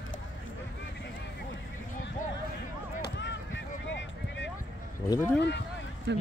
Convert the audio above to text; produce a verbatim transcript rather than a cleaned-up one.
What are they doing?